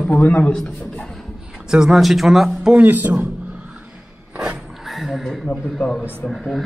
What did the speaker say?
Повинна виступити. Це значить, вона повністю Напиталась там.